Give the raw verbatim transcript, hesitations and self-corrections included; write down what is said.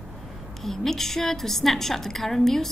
Okay, make sure to snapshot the current view.